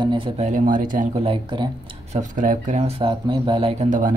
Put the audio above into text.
करने से पहले हमारे चैनल को लाइक करें, सब्सक्राइब करें और साथ में बेल आइकन दबाना।